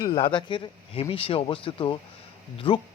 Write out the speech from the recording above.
লাদাখের হেমিসে অবস্থিত দ্রুক।